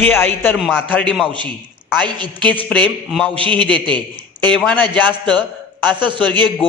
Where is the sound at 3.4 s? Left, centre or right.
Right.